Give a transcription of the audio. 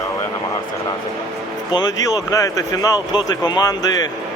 Але я намагався грати. В понеділок граєте фінал проти команди.